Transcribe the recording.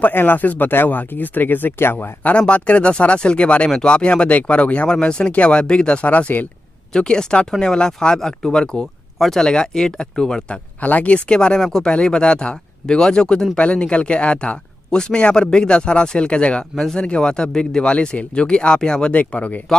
पर एनालिसिस बताया हुआ कि किस तरीके से क्या हुआ है। अगर हम बात करें दशहरा सेल के बारे में तो आप यहाँ पर देख पा रहे हो, यहाँ पर मेंशन किया हुआ है बिग दशहरा सेल, जो कि स्टार्ट होने वाला है 5 अक्टूबर को और चलेगा 8 अक्टूबर तक। हालांकि इसके बारे में आपको पहले ही बताया था, because जो कुछ दिन पहले निकल के आया था उसमें यहाँ पर बिग दशहरा सेल का जगह मेंशन किया हुआ था बिग दिवाली सेल, जो कि आप यहाँ पर देख पाओगे। तो।